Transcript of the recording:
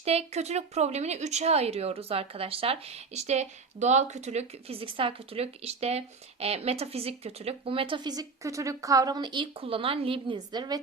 İşte kötülük problemini üçe ayırıyoruz arkadaşlar. İşte doğal kötülük, fiziksel kötülük, işte metafizik kötülük. Bu metafizik kötülük kavramını ilk kullanan Leibniz'dir ve